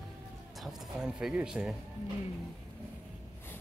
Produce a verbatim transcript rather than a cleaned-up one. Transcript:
Tough to find figures here. Mm.